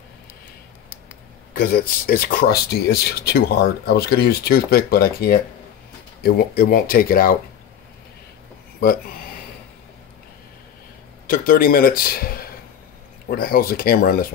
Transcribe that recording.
Because it's crusty. It's too hard. I was going to use toothpick, but I can't. It won't take it out. But took 30 minutes. Where the hell's the camera on this one?